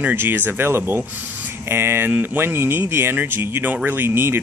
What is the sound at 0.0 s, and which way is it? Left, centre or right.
Speech, right.